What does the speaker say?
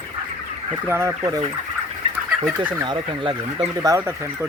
নতুন আনার পরেও হইতেছে না, আরও ফ্যান লাগে। মোটামুটি 12টা ফ্যান।